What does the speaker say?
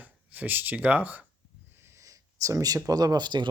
W wyścigach. Co mi się podoba w tych